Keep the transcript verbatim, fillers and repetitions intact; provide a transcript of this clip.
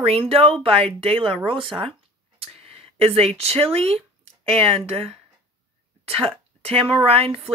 Tamarindo by De La Rosa is a chili and tamarind